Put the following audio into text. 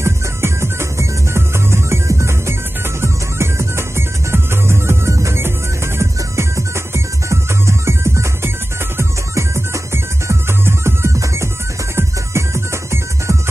(no speech)